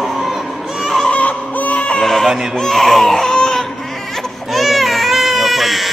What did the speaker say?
Λαγανάνη δούλη του Θεού. Έλενα, νεοφώρηση.